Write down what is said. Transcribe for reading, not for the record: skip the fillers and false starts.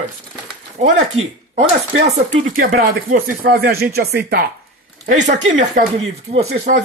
Olha aqui, olha as peças tudo quebradas que vocês fazem a gente aceitar. É isso aqui, Mercado Livre, que vocês fazem.